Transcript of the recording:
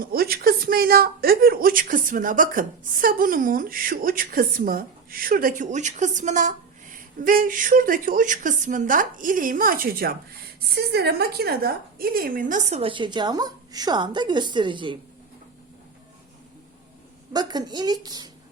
Uç kısmıyla öbür uç kısmına bakın. Sabunumun şu uç kısmı, şuradaki uç kısmına ve şuradaki uç kısmından iliğimi açacağım. Sizlere makinede iliğimi nasıl açacağımı şu anda göstereceğim. Bakın ilik.